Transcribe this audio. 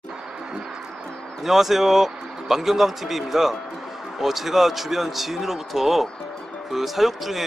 안녕하세요. 만경강TV입니다. 제가 주변 지인으로부터 그 사육 중에